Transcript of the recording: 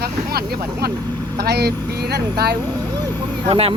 ฮ้อนนี่บัดฮ้อนตายปีนั้นตายโอ้ยบ่มี ว่าน้ำ